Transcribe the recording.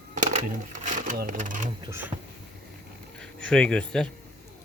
Benim karga dur. Şurayı göster.